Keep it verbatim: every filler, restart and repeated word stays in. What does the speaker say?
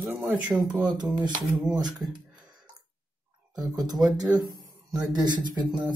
Замачиваем плату вместе с бумажкой. Так вот в воде на десять-пятнадцать.